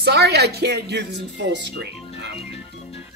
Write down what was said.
Sorry I can't do this in full screen.